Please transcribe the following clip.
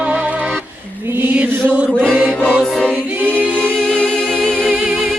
Від журби посивів.